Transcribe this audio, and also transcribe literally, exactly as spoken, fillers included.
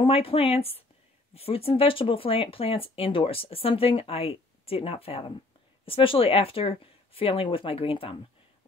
My plants, fruits and vegetable plants indoors, something I did not fathom, especially after failing with my green thumb.